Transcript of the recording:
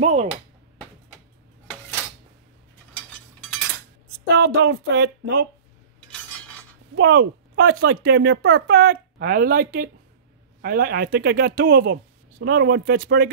Smaller one. Still don't fit. Nope. Whoa, that's like damn near perfect. I like it. I think I got two of them. So another one fits pretty good.